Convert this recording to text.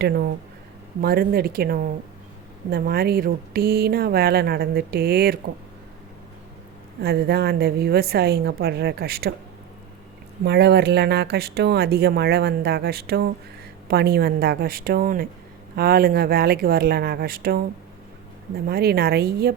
வெட்டணும், மருந்தடிக்கணும், இந்த மாதிரி ரொட்டீனாக வேலை நடந்துகிட்டே இருக்கும். அதுதான் அந்த விவசாயிங்க படுற கஷ்டம். மழை வரலனா கஷ்டம், அதிக மழை வந்தால் கஷ்டம், பனி வந்தால் கஷ்டம்னு, ஆளுங்க வேலைக்கு வரலனா கஷ்டம். இந்த மாதிரி நிறைய.